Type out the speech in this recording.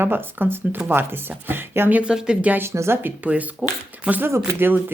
Треба сконцентруватися. Я вам, як завжди, вдячна за підписку. Можливо, поділитися.